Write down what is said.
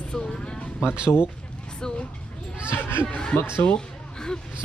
ซู มักซุก ซู มักซุก.